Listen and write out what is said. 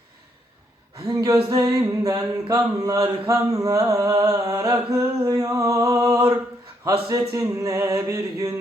Gözlerimden kanlar kanlar akıyor. Hasretinle bir gün.